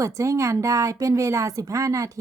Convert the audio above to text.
ปิดใช้งานได้เป็นเวลา 15 นาที